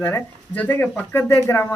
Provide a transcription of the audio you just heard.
ಜೊತೆಗೆ ಪಕ್ಕದ್ದೇ ಗ್ರಾಮ.